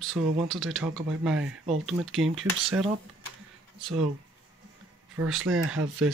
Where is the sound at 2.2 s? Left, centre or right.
Right.